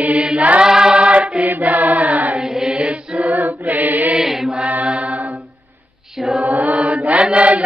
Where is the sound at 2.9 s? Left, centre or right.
Right.